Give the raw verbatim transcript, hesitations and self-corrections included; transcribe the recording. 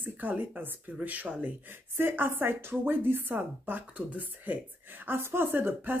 Physically and spiritually. Say, as I throw away this sand back to this head, as far as the person.